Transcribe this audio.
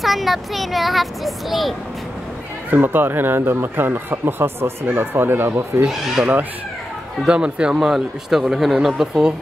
On the plane we'll have to sleep. في المطار هنا عندهم مكان مخصص للأطفال يلعبوا فيه ببلاش. دائما في عمال يشتغلوا هنا ينظفوا.